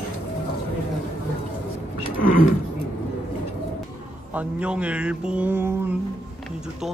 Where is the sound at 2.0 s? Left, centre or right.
Left.